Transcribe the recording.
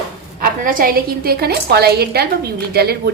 আপনারা চাইলে কিন্তু এখানে কলাইয়ের ডাল বা বিউলির ডালের বড়ি।